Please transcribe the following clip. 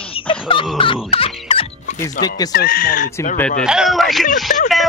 Oh, His dick is so small it's embedded. Oh, I can smell.